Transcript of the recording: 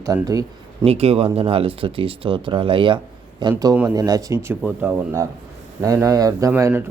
తండ్రి, నీకే వందనాలు, స్తుతి స్తోత్రాలు అయ్యా. ఎంతోమంది నశించిపోతూ ఉన్నారు నైనా. వ్యర్థమైన.